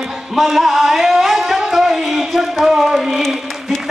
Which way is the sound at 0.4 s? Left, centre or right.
Centre.